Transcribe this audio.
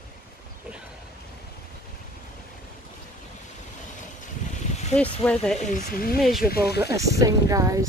This weather is miserable as sin goes.